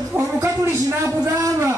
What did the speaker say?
Omukatuliki n'akugamba.